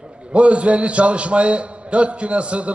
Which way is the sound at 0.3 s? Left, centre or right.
Right.